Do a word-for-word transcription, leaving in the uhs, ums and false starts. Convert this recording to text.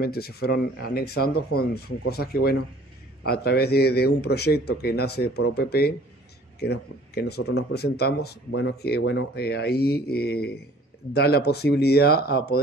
Se fueron anexando, con, son cosas que, bueno, a través de, de un proyecto que nace por O P P, que, nos, que nosotros nos presentamos, bueno, que bueno, eh, ahí eh, da la posibilidad a poder